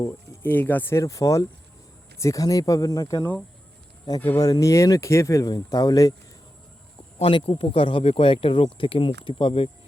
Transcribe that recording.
এই গাছের ফল যেখানেই পাবেন না কেন একেবারে নিয়ে এনে খেয়ে ফেলবেন, তাহলে অনেক উপকার হবে, কয়েকটা রোগ থেকে মুক্তি পাবে।